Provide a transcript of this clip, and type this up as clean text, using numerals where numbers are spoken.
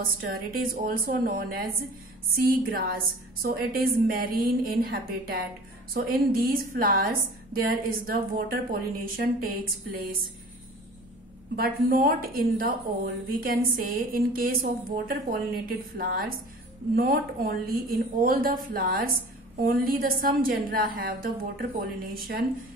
It is also known as sea grass. So it is marine in habitat. So in these flowers there is the water pollination takes place, but not in the all. We can say in case of water pollinated flowers, not only in all the flowers, only the some genera have the water pollination.